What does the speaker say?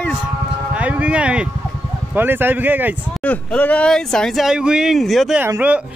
आइपुग्यौँ हामी कलेज आइपुग्यो guys. Hello guys, हामी चाहिँ आइपुग्यौँ। यो चाहिँ हाम्रो।